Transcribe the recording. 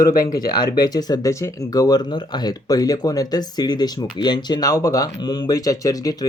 बँकेचे, RBIचे सध्याचे गव्हर्नर आहेत. पहिले कोण आहेत? तर CD Deshmukh. यांचे नाव बघा, मुंबईच्या चर्चगेट.